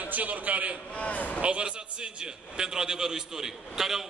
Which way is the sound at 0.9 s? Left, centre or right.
Left.